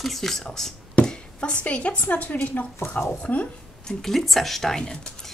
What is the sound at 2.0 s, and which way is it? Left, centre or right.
Speech, left.